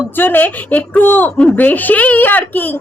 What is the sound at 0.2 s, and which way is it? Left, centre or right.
A woman's voice, left.